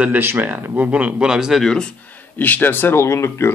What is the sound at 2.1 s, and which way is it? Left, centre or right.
Speech, left.